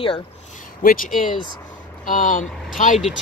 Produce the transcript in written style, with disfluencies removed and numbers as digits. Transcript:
Here, which is tied to